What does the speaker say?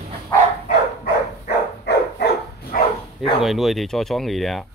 Ít người nuôi thì cho chó nghỉ đẻ.